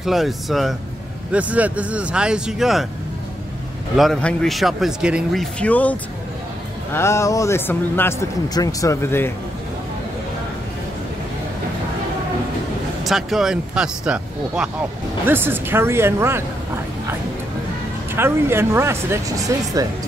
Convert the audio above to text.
Closed, so this is it. This is as high as you go. A lot of hungry shoppers getting refueled. Oh, there's some nice looking drinks over there. Taco and pasta. Wow. This is curry and rice. Curry and rice, it actually says that.